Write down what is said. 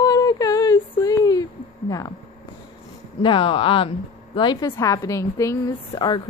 Want to go to sleep. No. No, life is happening. Things are